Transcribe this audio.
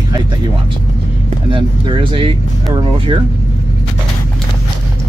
Height that you want. And then there is a remote here.